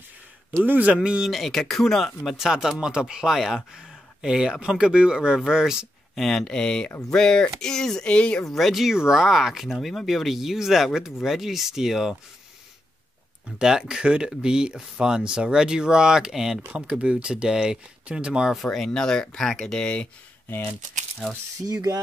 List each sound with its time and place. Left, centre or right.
0.7 s speech: right
1.0 s speech: centre
1.3 s speech: centre
2.2 s speech: centre
6.1 s speech: centre
8.5 s speech: centre
13.6 s speech: centre
18.6 s speech: centre